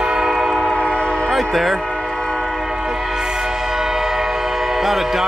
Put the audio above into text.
Right there. About a